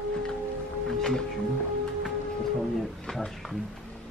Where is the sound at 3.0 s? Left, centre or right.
Centre.